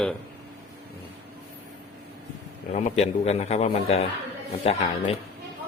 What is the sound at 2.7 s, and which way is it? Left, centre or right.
A man's voice, left.